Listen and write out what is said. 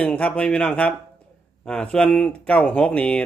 1ครับพ่อพี่น้องครับ ส่วน96นี่